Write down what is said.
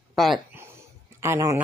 But I don't know.